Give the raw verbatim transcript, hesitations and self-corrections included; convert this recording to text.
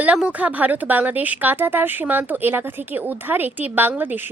মোল্লামুখা ভারত বাংলাদেশ কাটাতার সীমান্ত এলাকা থেকে উদ্ধার একটি বাংলাদেশি।